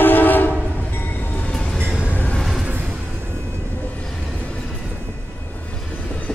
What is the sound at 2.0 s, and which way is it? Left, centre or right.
Train, left.